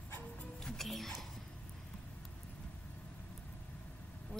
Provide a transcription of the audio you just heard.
Okay.